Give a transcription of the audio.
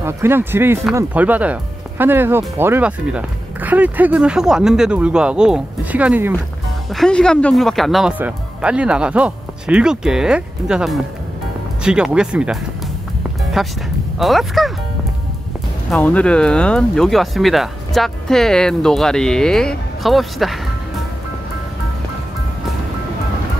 그냥 집에 있으면 벌 받아요. 하늘에서 벌을 받습니다. 칼퇴근을 하고 왔는데도 불구하고 시간이 지금 1시간 정도밖에 안 남았어요. 빨리 나가서 즐겁게 혼자서 한번 즐겨보겠습니다. 갑시다. Let's go! 자, 오늘은 여기 왔습니다. 짝태 and 노가리 가봅시다.